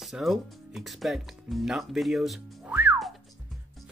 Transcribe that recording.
So, expect not videos.